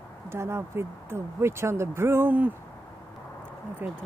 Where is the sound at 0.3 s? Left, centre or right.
Right.